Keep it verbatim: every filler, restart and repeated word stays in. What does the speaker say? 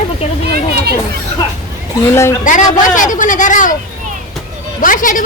কেন দুজন? মিলাই। দাঁড়াও, বসাই দেবো না, দাঁড়াও, বসাই দেবো।